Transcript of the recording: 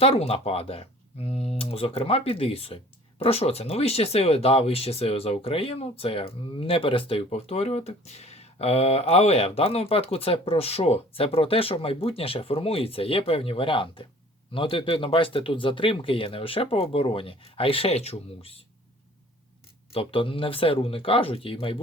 Та руна падає. Зокрема, під Ісою. Про що це? Ну, вищі сили, да, вищі сили за Україну, це я не перестаю повторювати. Але в даному випадку це про що? Це про те, що майбутнє ще формується, є певні варіанти. Ну, от, відповідно, бачите, тут затримки є не лише по обороні, а й ще чомусь. Тобто не все руни кажуть, і майбутнє.